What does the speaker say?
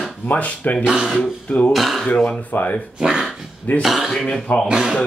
March 22, 2015, this premium Pong, Mr.